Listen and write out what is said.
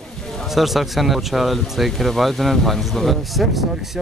Սերժ Սարգսյանը կոչ է արել զենքերը վայր դնել, հանձնվել։ Սերժ Սարգսյանը։